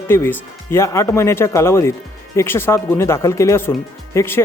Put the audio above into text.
23 या 8 महिन्याच्या कालावधीत 107 गुन्हे दाखल केले असून एकशे.